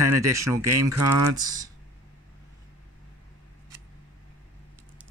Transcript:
10 additional game cards.